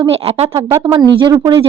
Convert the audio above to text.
তুমি একা থাকবা, তোমার নিজের উপরে।